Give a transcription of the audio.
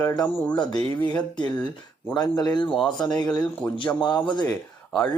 உள்ள தெய்வீகத்தில், குணங்களில், வாசனைகளில் கொஞ்சமாவது.